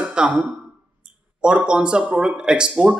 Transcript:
सकता हूं और कौन सा प्रोडक्ट एक्सपोर्ट।